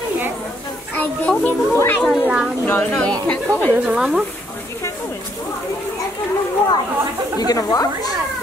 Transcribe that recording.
No, you can't go in. There's a llama. You can't go in. You're gonna watch?